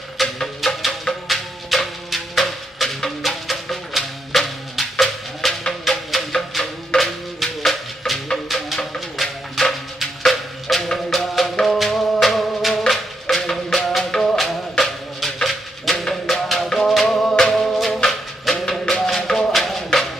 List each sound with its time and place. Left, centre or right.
0.2 s music: centre